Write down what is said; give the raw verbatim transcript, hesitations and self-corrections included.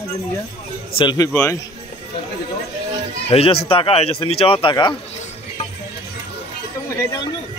Selfie point है जैसे ताका है, जैसे नीचे ताका।